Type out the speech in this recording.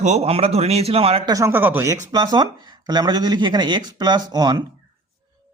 আমরা ধরে নিয়েছিলাম আর একটা সংখ্যা কত? X plus one. তাহলে আমরা যদি লিখি এখানে x plus one.